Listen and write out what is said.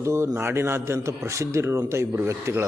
ನಾಡಿನಾದ್ಯಂತ ಪ್ರಸಿದ್ಧಿರುವಂಥ ಇಬ್ಬರು ವ್ಯಕ್ತಿಗಳು.